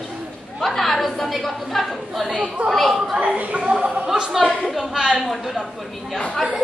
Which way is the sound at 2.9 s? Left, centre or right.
Centre.